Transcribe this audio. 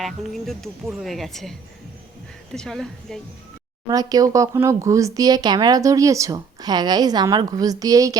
আর এখন কিন্তু দুপুর হয়ে গেছে, তো চলো যাই। তোমরা কেউ কখনো ঘুষ দিয়ে ক্যামেরা ধরিয়েছো? হ্যাঁ গাইজ, আমার ঘুষ দিয়েই।